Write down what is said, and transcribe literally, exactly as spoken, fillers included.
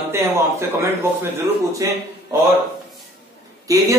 जानते हैं वो आपसे कमेंट बॉक्स में जरूर पूछें। और केवीएस।